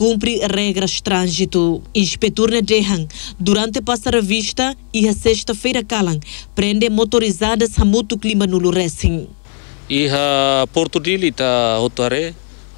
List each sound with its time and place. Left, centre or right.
0.0 s speech: right